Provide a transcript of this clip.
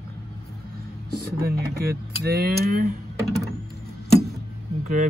So then you're good there. Grab